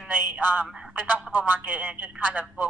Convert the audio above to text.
The festival market, and it just kind of